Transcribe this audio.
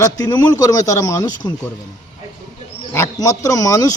তৃণমূল করবে তারা মানুষ খুন করবে না, একমাত্র মানুষ।